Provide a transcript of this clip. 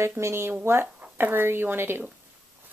Mini, whatever you want to do.